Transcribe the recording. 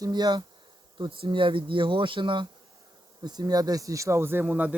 Сім'я. Тут сім'я від Єгошина. Сім'я десь йшла в зиму на